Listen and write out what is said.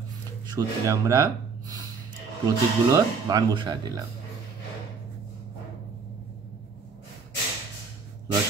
সূত্রে আমরা প্রতীকগুলোর মান বসায় দিলাম।